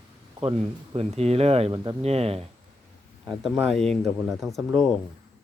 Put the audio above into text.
คนพื้นที่เลยบ้านตำแย อาตมาเองกับพุ่นล่ะทั้งสำโรง